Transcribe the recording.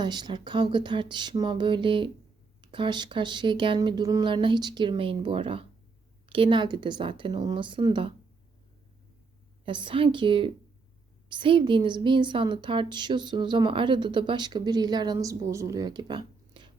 Arkadaşlar, kavga tartışma, böyle karşı karşıya gelme durumlarına hiç girmeyin bu ara. Genelde de zaten olmasın da. Ya sanki sevdiğiniz bir insanla tartışıyorsunuz ama arada da başka biriyle aranız bozuluyor gibi.